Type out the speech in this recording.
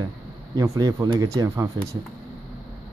用 Flip 那个键放回去。